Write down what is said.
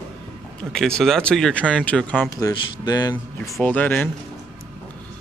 Okay, so that's what you're trying to accomplish. Then you fold that in.